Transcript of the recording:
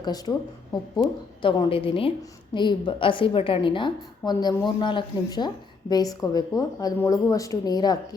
ತಕ್ಕಷ್ಟು ಉಪ್ಪು ತೊಗೊಂಡಿದ್ದೀನಿ. ಈ ಹಸಿ ಬಟಾಣಿನ ಒಂದು 3-4 ನಿಮಿಷ ಬೇಯಿಸ್ಕೋಬೇಕು. ಅದು ಮುಳುಗುವಷ್ಟು ನೀರು ಹಾಕಿ.